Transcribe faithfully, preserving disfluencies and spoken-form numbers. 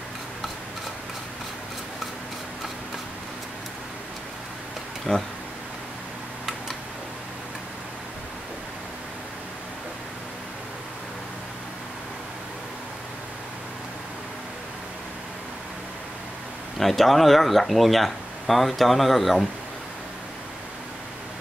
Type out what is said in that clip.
À. À, chó nó rất rộng luôn nha. Đó, chó nó rất rộng.